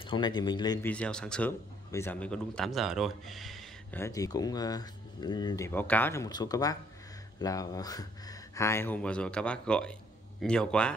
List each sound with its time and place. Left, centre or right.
0.0 s speech: centre
0.9 s speech: centre